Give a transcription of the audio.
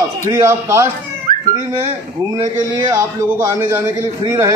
Free of cost, free में घूमने के लिए आप लोगों को आने जाने के लिए फ्री रहे।